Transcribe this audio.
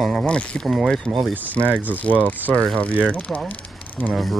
I want to keep him away from all these snags as well. Sorry, Javier. No problem. I'm gonna